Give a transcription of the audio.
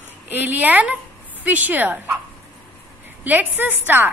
Alien Fisher. Let's start.